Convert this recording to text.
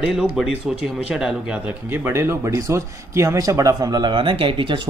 बड़े लोग बड़ी सोच, हमेशा डायलॉग याद रखेंगे, बड़े लोग बड़ी सोच कि हमेशा बड़ा फॉर्मूला लगाना है। क्या टीचर।